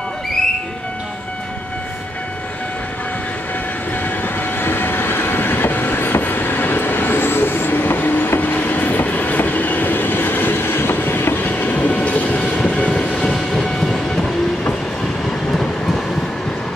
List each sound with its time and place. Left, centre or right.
4.2 s train: left
11.6 s train: left; by 14.3 s centre